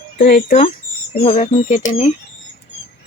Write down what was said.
তো এই তো এভাবে এখন কেটে নিই।